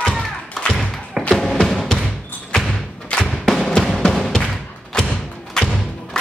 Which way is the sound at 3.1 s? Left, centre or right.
Centre.